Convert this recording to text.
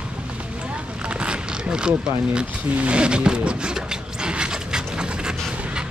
要做百年企业。